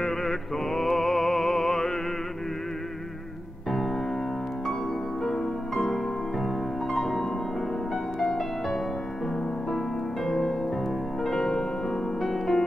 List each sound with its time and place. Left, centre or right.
0.0 s mantra: centre
0.7 s music: centre
5.2 s music: centre
10.2 s music: centre